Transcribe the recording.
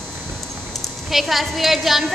Okay, class, we are done.